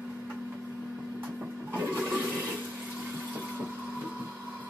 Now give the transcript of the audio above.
(no speech)